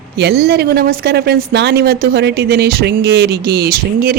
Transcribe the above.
ಎಲ್ಲರಿಗೂ ನಮಸ್ಕಾರ ಫ್ರೆಂಡ್ಸ್, ನಾನಿವತ್ತು ಹೊರಟಿದ್ದೇನೆ ಶೃಂಗೇರಿಗೆ. ಶೃಂಗೇರಿ.